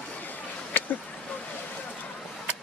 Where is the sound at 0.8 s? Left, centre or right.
Left.